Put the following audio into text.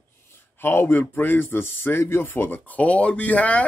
How we'll praise the Savior for the call we had.